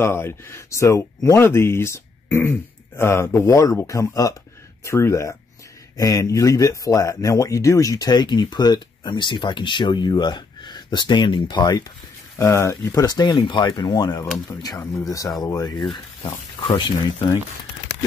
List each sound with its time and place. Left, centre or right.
0.0 s speech: left
1.4 s speech: left
5.9 s speech: left
12.4 s speech: left
14.6 s speech: left
15.6 s speech: left